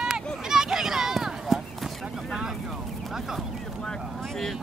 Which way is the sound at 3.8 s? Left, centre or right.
Centre.